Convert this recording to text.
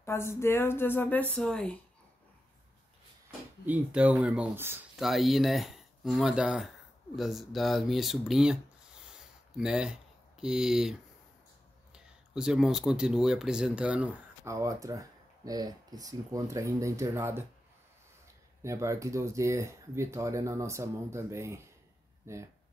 Paz de Deus, Deus abençoe. Então, irmãos, tá aí, né? Uma das minhas sobrinhas, né? Que os irmãos continuem apresentando a outra, né? Que se encontra ainda internada, né? Para que Deus dê vitória na nossa mão também, né?